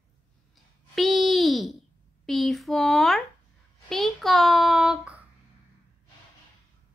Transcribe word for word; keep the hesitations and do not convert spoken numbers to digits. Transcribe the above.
P. P for peacock.